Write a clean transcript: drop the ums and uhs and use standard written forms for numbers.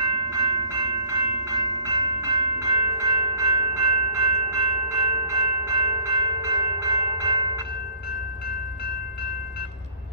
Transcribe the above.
(no speech)